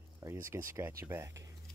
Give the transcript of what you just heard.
Or are you just going to scratch your back?